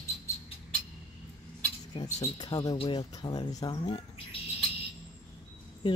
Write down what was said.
It's got some color wheel colors on it.